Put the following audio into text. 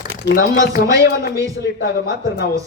ನಮ್ಮ ಸಮಯವನ್ನು ಮೀಸಲಿಟ್ಟಾಗ ಮಾತ್ರ ನಾವು.